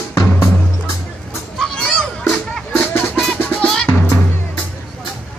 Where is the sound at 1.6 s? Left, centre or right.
Centre.